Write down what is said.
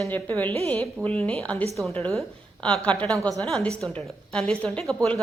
అని చెప్పి వెళ్ళి పూలని అందిస్తూ ఉంటాడు. కట్టడం కోసమని అందిస్తుంటాడు. అందిస్తుంటే ఇంకా పూలు.